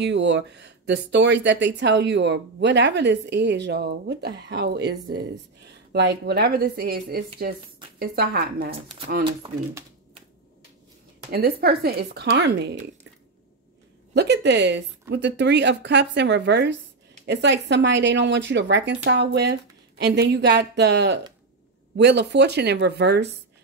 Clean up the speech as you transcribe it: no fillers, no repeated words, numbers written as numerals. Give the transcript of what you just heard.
You or the stories that they tell you or whatever this is, y'all. What the hell is this? Like, whatever this is, it's a hot mess, honestly. And this person is karmic. Look at this. With the Three of Cups in reverse. It's like somebody they don't want you to reconcile with. And then you got the Wheel of Fortune in reverse.